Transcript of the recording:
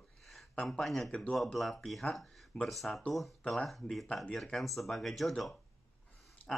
Tampaknya kedua belah pihak bersatu telah ditakdirkan sebagai jodoh.